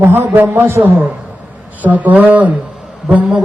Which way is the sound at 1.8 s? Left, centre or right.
Right.